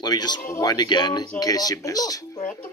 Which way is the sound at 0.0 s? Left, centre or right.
Left.